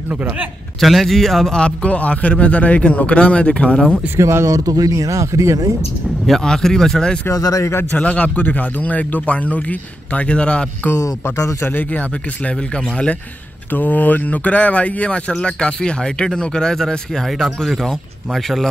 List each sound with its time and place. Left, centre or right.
0.1 s a man's voice: right
0.7 s speech: centre
1.6 s speech: left
4.2 s speech: right
4.9 s speech: right
6.4 s speech: centre
7.2 s speech: left
7.9 s speech: left
11.6 s speech: left
13.7 s speech: left; by 18.7 s centre